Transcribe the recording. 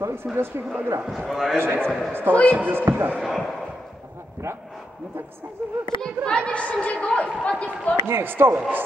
Stołek sędziowski chyba gra. Stołek sędziowski gra. Gra? No tak sądzę, że... Czyli jak walniesz sędziego i wpadnie w kosz. Nie, stołek.